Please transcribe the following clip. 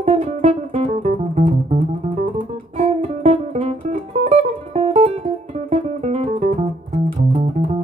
(no speech)